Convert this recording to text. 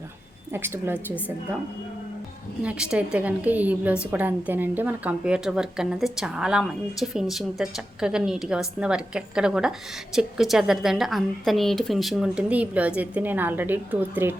Next blouse చూసేద్దాం. Next అయితే కనుక ఈ బ్లౌజ్ కూడా అంతేనండి. మన కంప్యూటర్ వర్క్ అన్నది చాలా మంచి ఫినిషింగ్తో చక్కగా నీట్గా వస్తుంది. వర్క్ ఎక్కడ కూడా చెక్కు చెదరదండి, అంత నీట్ ఫినిషింగ్ ఉంటుంది. ఈ బ్లౌజ్ అయితే నేను ఆల్రెడీ 2-3.